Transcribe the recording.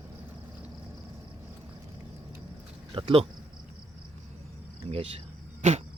Tatlo. Yan guys.